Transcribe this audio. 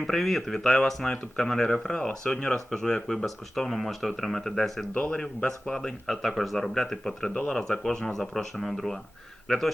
Привіт! Вітаю вас на YouTube каналі Реферал. Сьогодні розкажу, як ви безкоштовно можете отримати 10 доларів без вкладень, а також заробляти по 3 долара за кожного запрошеного друга. Для того,